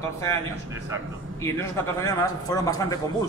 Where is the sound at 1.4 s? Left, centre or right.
Centre.